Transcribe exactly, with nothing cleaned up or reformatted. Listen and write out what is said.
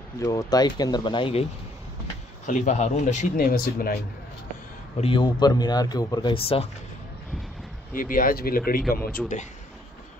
जो ताइफ के अंदर बनाई गई, खलीफा हारून रशीद ने मस्जिद बनाई। और ये ऊपर मीनार के ऊपर का हिस्सा, ये भी आज भी लकड़ी का मौजूद है।